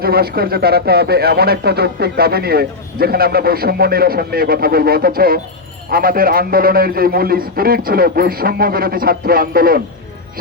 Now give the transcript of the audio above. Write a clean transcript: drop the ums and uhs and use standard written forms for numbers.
ভাস্কর্যে দাঁড়াতে হবে এমন একটা যৌক্তিক দাবি নিয়ে, যেখানে আমরা বৈষম্য নিরসন নিয়ে কথা বলবো। অথচ আমাদের আন্দোলনের যে মূল স্পিরিট ছিল বৈষম্য বিরোধী ছাত্র আন্দোলন।